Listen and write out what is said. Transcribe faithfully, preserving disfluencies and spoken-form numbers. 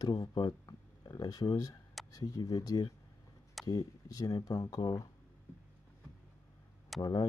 Trouve pas la chose, ce qui veut dire que je n'ai pas encore. Voilà.